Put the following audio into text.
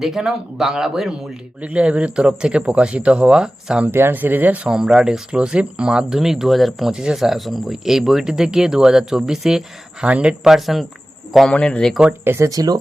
দেখে নাও বাংলা বইয়ের মূল। মৌলিক লাইব্রেরির তরফ থেকে প্রকাশিত হওয়া চ্যাম্পিয়ন সিরিজের সম্রাট এক্সক্লুসিভ মাধ্যমিক 2025-এ সাজেশন বই। এই বইটি থেকে 2024-এ 100% কমনের রেকর্ড এসেছিল।